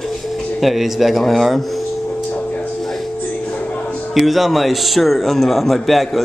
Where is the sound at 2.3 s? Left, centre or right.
Left.